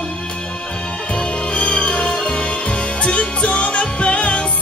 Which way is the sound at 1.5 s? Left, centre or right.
Left.